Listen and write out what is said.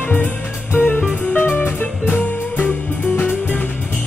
(no speech)